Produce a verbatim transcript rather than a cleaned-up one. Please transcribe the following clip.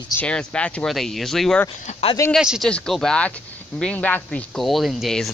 Chairs back to where they usually were. I think I should just go back and bring back the golden days.